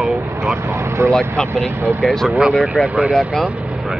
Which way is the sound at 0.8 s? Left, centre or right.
Right.